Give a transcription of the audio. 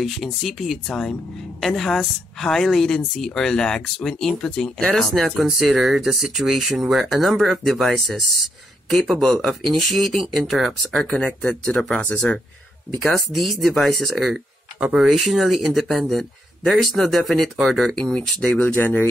In CPU time and has high latency or lags when inputting and Let us now consider the situation where a number of devices capable of initiating interrupts are connected to the processor. Because these devices are operationally independent, there is no definite order in which they will generate.